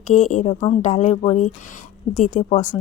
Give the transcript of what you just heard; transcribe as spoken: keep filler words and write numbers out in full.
কে এরকম ডালের বড়ি দিতে পছন্দ।